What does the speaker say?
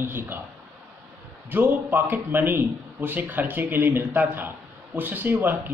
He got. जो pocket money उसे खर्चे के लिए मिलता था, उससे वह।